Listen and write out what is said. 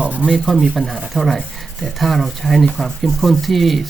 ไม่ค่อยมีปัญหาเท่าไหร่ แต่ถ้าเราใช้ในความเข้มข้นที่